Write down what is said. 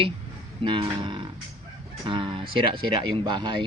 Na sira-sira yung bahay.